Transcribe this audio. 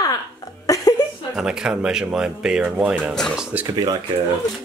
And I can measure my beer and wine out of this. This could be like a...